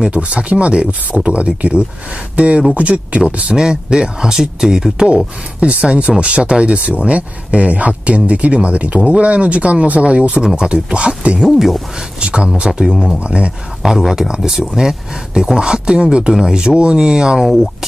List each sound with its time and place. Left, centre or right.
0.1 s speech: right
3.5 s speech: centre
5.1 s speech: right
11.4 s speech: centre
12.2 s speech: right
13.8 s speech: centre